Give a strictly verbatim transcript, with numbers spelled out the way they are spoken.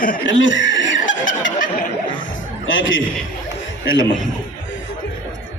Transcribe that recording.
వెళ్ళు. ఓకే, వెళ్ళమ్మా.